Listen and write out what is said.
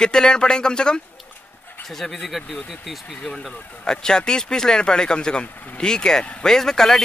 कितने लेने पड़ेंगे कम से कम? 6-6 पीस की गड्डी होती है, 30 पीस के बंडल होते हैं। अच्छा, 30 पीस लेने पड़े कम से कम। ठीक है भैया, इसमें कलर।